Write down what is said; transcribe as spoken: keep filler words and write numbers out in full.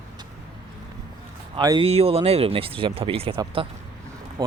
I V olanı evrimleştireceğim tabii ilk etapta.